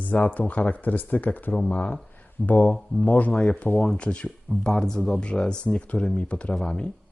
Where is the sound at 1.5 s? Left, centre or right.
Left.